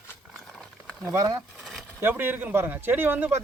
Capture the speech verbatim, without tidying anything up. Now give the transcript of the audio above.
இங்கே பாருங்கள் எப்படி இருக்குன்னு பாருங்கள். செடி வந்து.